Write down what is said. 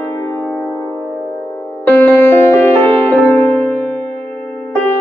(no speech)